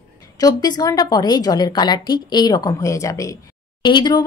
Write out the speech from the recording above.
24 ঘন্টা পরে জলের কালার ঠিক এই রকম হয়ে যাবে। এই দ্রবণ।